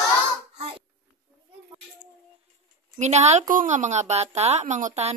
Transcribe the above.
Minahal ko nga mga bata, mangutana.